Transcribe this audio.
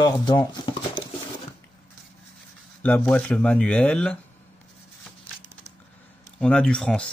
Dans la boîte, le manuel. On a du français.